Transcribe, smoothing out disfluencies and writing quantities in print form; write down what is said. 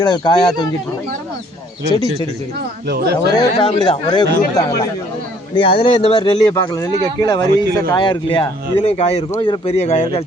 கீழே காயாக தொங்கிட்டு இருக்கும். செடி செடி செடி ஒரே ஃபேமிலி தான், ஒரே குரூப் தான். நீங்கள் அதிலே இந்த மாதிரி நெல்லியை பார்க்கலாம். நெல்லிக்காய் கீழே வரிசை காயாக இருக்கு இல்லையா, இதுலேயும் காய் இருக்கும், இதில் பெரிய காயாக இருக்கும்.